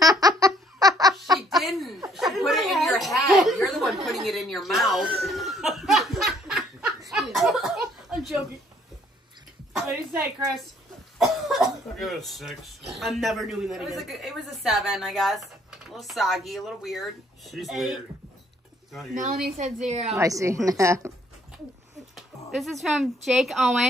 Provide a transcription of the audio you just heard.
She didn't. She put it in your head. You're the one putting it in your mouth. I'm joking. What did you say, Chris? I give it a 6. I'm never doing that again. It was a 7, I guess. A little soggy, a little weird. She's weird. Not you. Melanie said 0. I see that. This is from Jake Owen.